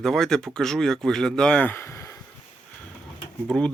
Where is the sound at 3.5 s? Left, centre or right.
Centre.